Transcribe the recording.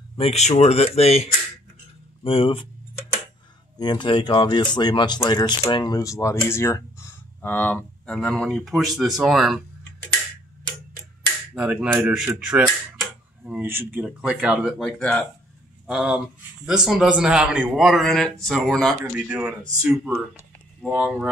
Make sure that they move. The intake, obviously, much lighter spring, moves a lot easier. And then when you push this arm, that igniter should trip and you should get a click out of it like that. This one doesn't have any water in it, so we're not going to be doing a super long run.